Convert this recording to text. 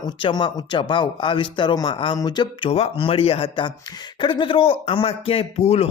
ઊંચામાં ઊંચા ભાવ આ વિસ્તારોમાં આ મુજબ જોવા મળ્યા હતા. ખેડૂત મિત્રો, આમાં ક્યાંય ભૂલ